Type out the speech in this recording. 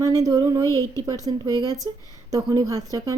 মানে ধরুন ওই 80% হয়ে গেছে, তখনই ভাতটাকে।